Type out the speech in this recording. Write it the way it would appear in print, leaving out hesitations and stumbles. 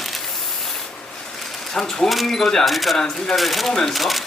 참 좋은 거지 않을까라는 생각을 해보면서.